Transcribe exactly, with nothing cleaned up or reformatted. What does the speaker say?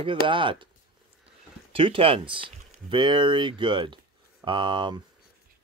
Look at that. Two tens. Very good. Um,